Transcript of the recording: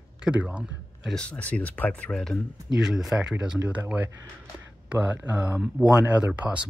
Could be wrong. I see this pipe thread, and usually the factory doesn't do it that way. But one other possible.